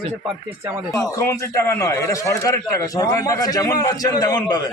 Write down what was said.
প্রার্থী এসছে আমাদের। মুখ্যমন্ত্রীর টাকা নয়, এটা সরকারের টাকা। সরকারের টাকা যেমন পাচ্ছেন তেমন পাবেন।